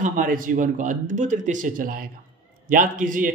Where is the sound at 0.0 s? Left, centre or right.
Right.